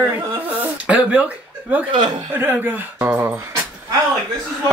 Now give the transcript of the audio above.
Milk? Milk? Oh, no, go. Alec, this is what.